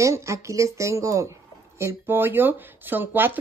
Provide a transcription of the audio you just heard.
Aquí les tengo el pollo, son 4.